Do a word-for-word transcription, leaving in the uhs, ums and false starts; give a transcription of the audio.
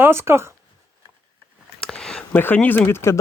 Тасках. Механізм відкидання.